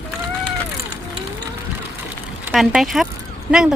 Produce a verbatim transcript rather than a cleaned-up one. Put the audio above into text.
ปั่นไปครับ นั่งตรง